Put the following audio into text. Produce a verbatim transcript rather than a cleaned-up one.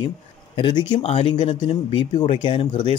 രതിക്കും ആലിംഗനത്തിനും B P കുറയ്ക്കാനും ഹൃദയ.